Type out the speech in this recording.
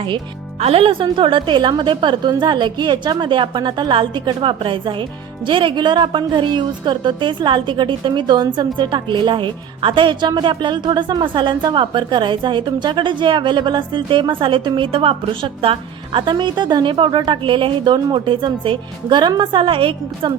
आहे. आलं लसूण थोडं तेलामध्ये परतून झालं की याच्यामध्ये आपण आता लाल तिखट वापरायचं आहे. जे रेग्युलर आपण घरी यूज करतो तेच लाल तिखट इथं मी 2 चमचे टाकलेलं आहे. आता याच्यामध्ये आपल्याला थोडंसं मसाल्यांचा वापर करायचा आहे. तुमच्याकडे जे अवेलेबल असतील ते मसाले तुम्ही इथं वापरू शकता. आता मी इथं धने पावडर टाकलेले आहे 2 मोठे चमचे, गरम मसाला 1 चमचा.